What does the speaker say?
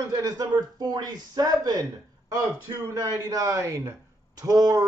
And it's numbered 47 of 299. Torey.